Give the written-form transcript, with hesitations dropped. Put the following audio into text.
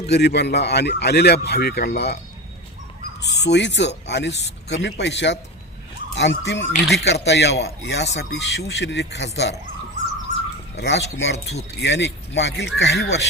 गरिबांना आणि आलेल्या भाविकांना सोयीचं आणि कमी पैशात अंतिम विधी करता यावा यासाठी शिवसेनेचे खासदार राजकुमार धूत यांनी मागील काही वर्ष.